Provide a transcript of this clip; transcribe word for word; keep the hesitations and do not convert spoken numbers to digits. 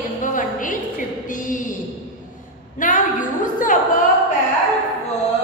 Number one hundred fifteen. Now use the above pair of words.